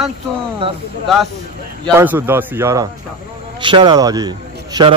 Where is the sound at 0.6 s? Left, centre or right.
Centre.